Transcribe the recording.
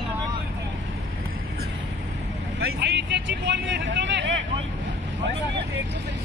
भाई इतनी अच्छी बॉल नहीं दे सकता मैं।